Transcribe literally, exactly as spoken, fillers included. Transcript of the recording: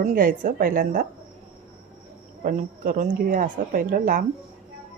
घ्यायचं पहिल्यांदा, पण करून घेऊया असं पहिलं लांब.